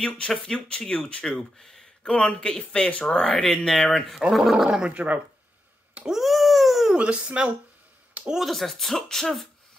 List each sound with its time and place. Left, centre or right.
0.3 s speech: centre
1.2 s speech: centre
4.3 s speech: centre
4.9 s speech: right
6.0 s dog: centre
7.0 s speech: right
8.5 s speech: centre